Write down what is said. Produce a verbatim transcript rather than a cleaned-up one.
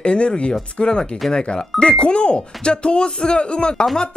エネルギーは作らなきゃいけないから。で、この、じゃあ糖質がうまく余った。